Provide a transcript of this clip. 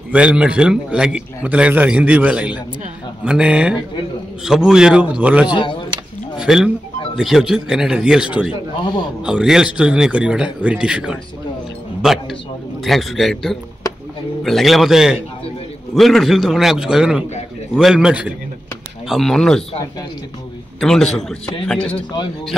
Well made film ଲାଗି ମୋତେ ଲାଗିଲା, ହିନ୍ଦୀ ଭଳିଆ ଲାଗିଲା। ମାନେ ସବୁ ଇଏରୁ ଭଲ ଅଛି। ଫିଲ୍ମ ଦେଖିବା ଉଚିତ, କାହିଁକିନା ଏଇଟା ରିଏଲ୍ ଷ୍ଟୋରି ଆଉ ରିଏଲ୍ ଷ୍ଟୋରି ନେଇ କରିବାଟା very difficult, but thanks to director. ଲାଗିଲା ମୋତେ well made film ତ, ମାନେ ଆଉ କିଛି କହିବେନି, well made film. ଆଉ ମନୋଜ ଟ୍ରେମେଣ୍ଡସ୍ ରୋଲ୍ କରିଛି, ଫାଣ୍ଟାଷ୍ଟିକ୍।